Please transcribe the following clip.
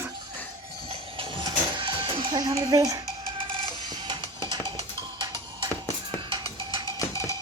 Önemli değil.